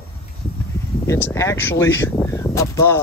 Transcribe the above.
It's actually above.